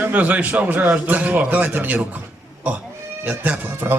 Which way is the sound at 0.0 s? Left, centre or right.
Right.